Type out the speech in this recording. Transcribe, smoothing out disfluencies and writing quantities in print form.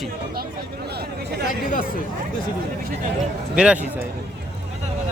82 চাই।